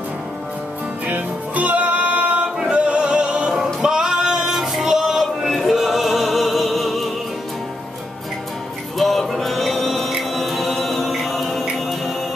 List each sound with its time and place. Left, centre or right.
1.0 s music: right
3.5 s singing: centre
8.9 s music: centre
10.3 s chant: centre